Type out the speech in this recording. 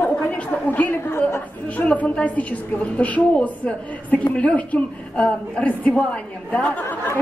Конечно, у Гели было совершенно фантастическое вот это шоу с таким легким раздеванием, да.